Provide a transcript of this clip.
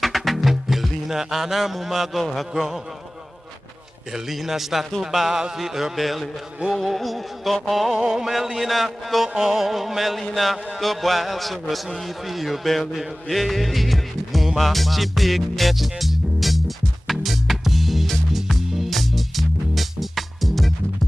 Elena and her mama go a ground. Elena start to bawl for her belly. Oh, go home, Elena, go home, Elena, go boil some recipe for your belly. Yeah, mama, she big and she.